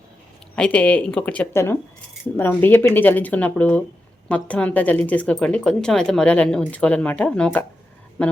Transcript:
అయితే ఇంకొకటి చెప్తాను, మనం బియ్యపిండి జల్లించుకున్నప్పుడు మొత్తం అంతా జల్లించేసుకోకండి, కొంచెం అయితే మరాలన్నీ ఉంచుకోవాలన్నమాట. నూక మనం.